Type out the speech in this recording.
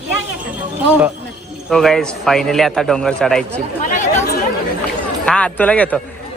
तो guys, finally आता डोंगर चढायची. हा, तुला घेतो.